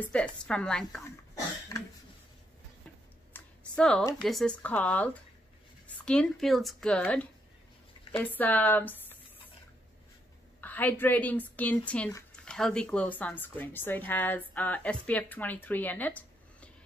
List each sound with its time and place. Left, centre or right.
0.0 s speech: centre
1.7 s cough: centre
3.3 s a sound: centre
4.2 s speech: centre
10.6 s speech: centre